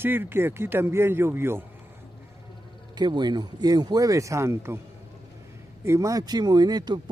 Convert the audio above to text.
Decir que aquí también llovió. Qué bueno. Y en Jueves Santo. Y máximo en estos